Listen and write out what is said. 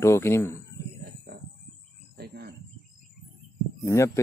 Dokinim. Nyap.